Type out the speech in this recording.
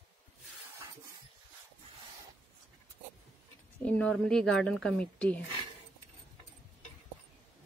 ये normally garden का मिट्टी है।